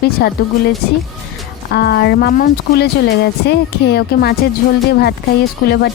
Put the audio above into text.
ছাতু গুলেছি। আর মাম্মাম স্কুলে চলে গেছে, খেয়ে ওকে মাছের ঝোল দিয়ে ভাত খাইয়ে স্কুলে।